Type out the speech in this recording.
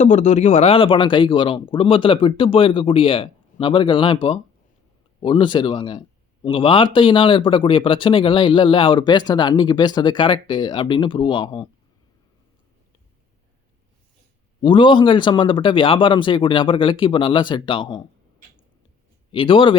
பொறுத்த வரைக்கும் வராத பணம் கைக்கு வரும். குடும்பத்தில் விட்டு போயிருக்கக்கூடிய நபர்கள்லாம் இப்போது ஒன்று சேருவாங்க. உங்கள் வார்த்தையினால் ஏற்படக்கூடிய பிரச்சனைகள்லாம் இல்லை இல்லை அவர் பேசினது அன்றைக்கி பேசினது கரெக்டு அப்படின்னு ப்ரூவ் ஆகும். உலோகங்கள் சம்மந்தப்பட்ட வியாபாரம் செய்யக்கூடிய நபர்களுக்கு இப்போ நல்லா செட் ஆகும். ஏதோ ஒரு